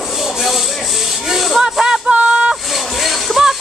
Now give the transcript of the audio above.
Come on, Peppa! Come on,